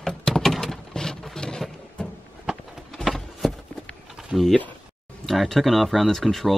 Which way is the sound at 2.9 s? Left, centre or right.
Centre.